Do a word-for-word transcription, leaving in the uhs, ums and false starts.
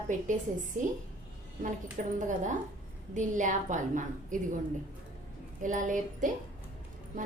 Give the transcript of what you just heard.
పెట్టేసేసి మనకి ఇక్కడ ఉంది కదా, దీన్ని లేపాలి మనం. ఇదిగోండి, ఇలా లేపితే.